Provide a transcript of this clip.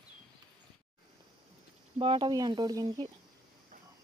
बाटा भी यहाँ टोड़ की।